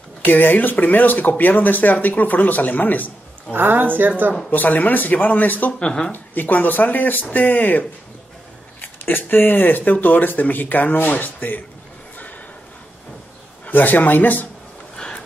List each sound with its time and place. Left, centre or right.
0.2 s speech: left
3.5 s a woman's voice: right
4.5 s speech: left
5.8 s speech: centre
6.1 s speech: left
9.0 s speech: left
13.7 s speech: left